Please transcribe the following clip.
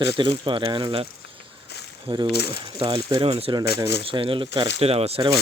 അവസരത്തിലും പറയാനുള്ള ഒരു താല്പര്യം മനസ്സിലുണ്ടായിരുന്നു. പക്ഷേ അതിനുള്ള കറക്റ്റൊരു അവസരം.